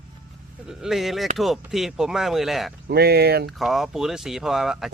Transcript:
เลขทูบที่ผมมามือแรก แมน ขอปู่ฤาษีเพราะว่าอา